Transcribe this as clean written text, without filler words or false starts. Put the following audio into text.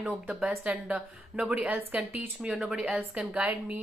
Know the best and nobody else can teach me or nobody else can guide me.